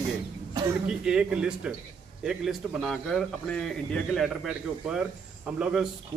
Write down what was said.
उनकी एक लिस्ट बनाकर अपने इंडिया के लेटर पैड के ऊपर हम लोग।